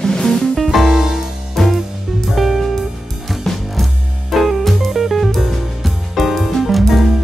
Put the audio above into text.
(no speech)